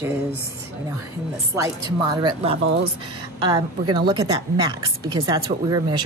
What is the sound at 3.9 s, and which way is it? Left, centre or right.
A woman's voice, centre.